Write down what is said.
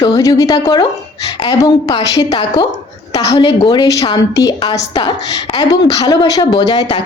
সহযোগিতা করো এবং পাশে থাকো, তাহলে গড়ে শান্তি, আস্থা এবং ভালোবাসা বজায় থাকে।